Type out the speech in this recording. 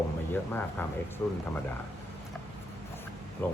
งมาเยอะมาก Prime X รุ่นธรรมดา ลง